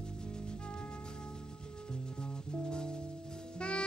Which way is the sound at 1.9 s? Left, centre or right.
Left.